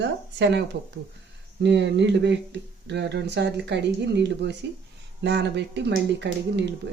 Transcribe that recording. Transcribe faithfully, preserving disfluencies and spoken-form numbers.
శనగపప్పు నీళ్ళు పెట్టి రెండుసార్లు కడిగి నీళ్ళు పోసి నానబెట్టి మళ్ళీ కడిగి నీళ్ళు.